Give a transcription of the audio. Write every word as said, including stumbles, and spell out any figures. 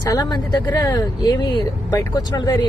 చాలా మంది దగ్గర ఏమి బయటకు వచ్చిన వాళ్ళ దగ్గర.